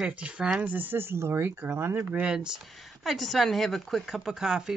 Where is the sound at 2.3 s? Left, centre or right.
Centre.